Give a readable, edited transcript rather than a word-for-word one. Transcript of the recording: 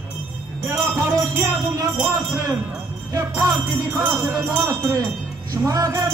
De la parohia dumneavoastră, departe de casele noastre, și mai avem.